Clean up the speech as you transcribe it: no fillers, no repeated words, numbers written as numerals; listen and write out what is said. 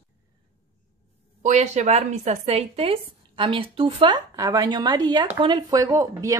Voy a llevar mis aceites a mi estufa a baño María con el fuego bien